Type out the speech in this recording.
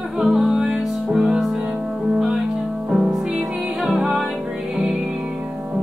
Always frozen, I can see the air I breathe.